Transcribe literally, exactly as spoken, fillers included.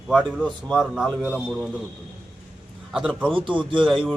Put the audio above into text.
వాటి విలువ సుమారు నాలుగు వేల మూడు వందలు ఉంటుంది. అతను ప్రభుత్వ ఉద్యోగి అయి.